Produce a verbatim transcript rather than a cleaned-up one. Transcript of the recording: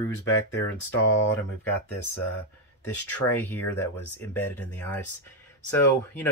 Back there installed, and we've got this uh, this tray here that was embedded in the ice. So, you know,